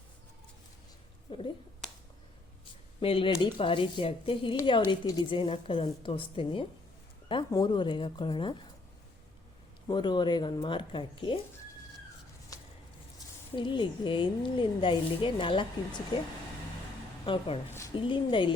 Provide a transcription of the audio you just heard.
ನೋಡಿ, ಮೇಲ್ಗಡೆ ಡೀಪ್ ಆ ರೀತಿ ಆಗುತ್ತೆ. ಇಲ್ಲಿ ಯಾವ ರೀತಿ ಡಿಸೈನ್ ಹಾಕೋದಂತ ತೋರಿಸ್ತೀನಿ. 3.5ಗೆ ಹಾಕೊಳ್ಳೋಣ. 3.5ಗೆ ಒಂದು ಮಾರ್ಕ್ ಹಾಕಿ ಇಲ್ಲಿಂದ ಇಲ್ಲಿಗೆ 4 ಇಂಚಿಗೆ ಹಾಕೋಣ. ಇಲ್ಲಿಂದ ಇಲ್ಲಿ.